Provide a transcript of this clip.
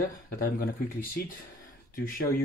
That I'm going to quickly seat to show you.